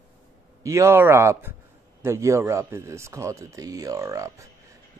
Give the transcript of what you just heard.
Europe. The Europe, it is called the Europe.